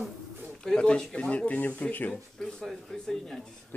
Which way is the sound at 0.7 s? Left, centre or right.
Centre.